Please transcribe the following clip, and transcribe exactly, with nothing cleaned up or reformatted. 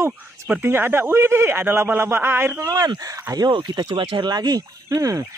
Sepertinya ada, wih, ada laba-laba air teman-teman. Ayo kita coba cari lagi. Hmm.